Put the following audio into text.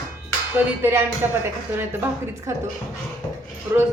कधीतरी आम्ही चपात्या खातो, नाही तर भाकरीच खातो रोज.